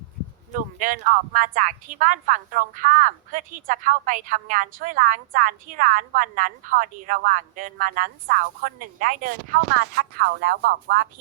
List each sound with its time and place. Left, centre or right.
0.5 s a woman's voice: right